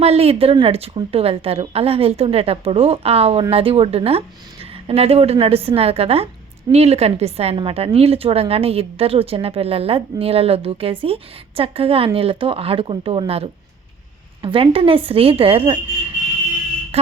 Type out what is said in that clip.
మళ్ళీ ఇద్దరు నడుచుకుంటూ వెళ్తారు. అలా వెళ్తుండేటప్పుడు ఆ నది ఒడ్డున నడుస్తున్నారు కదా, నీళ్లు కనిపిస్తాయన్నమాట. నీళ్లు చూడంగానే ఇద్దరు చిన్నపిల్లల నీళ్ళలో దూకేసి చక్కగా ఆ నీళ్ళతో ఆడుకుంటూ ఉన్నారు. వెంటనే శ్రీధర్.